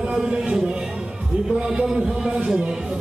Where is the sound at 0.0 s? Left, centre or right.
Centre.